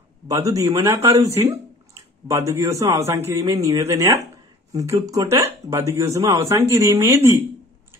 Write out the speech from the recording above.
බදු දීමනාකරු විසින් බදු ගිවිසුම අවසන් කිරීමේ නිවේදනයක් නිකුත් කොට බදු ගිවිසුම අවසන් කිරීමේදී.